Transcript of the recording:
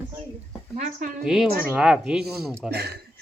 માખણ. ઘી ઊનું, હા, ઘી જ ઊનું કરાય.